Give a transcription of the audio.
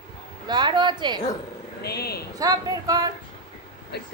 আরো আছে। নেই। সব বের কর।